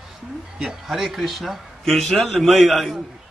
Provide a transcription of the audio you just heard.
Yeah, Hare Krishna. Krishna,